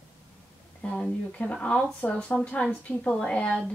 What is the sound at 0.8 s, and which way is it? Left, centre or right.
A woman's voice, centre.